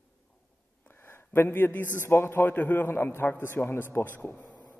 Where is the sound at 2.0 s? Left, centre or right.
Left.